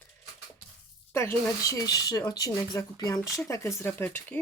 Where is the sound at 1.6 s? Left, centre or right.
Left.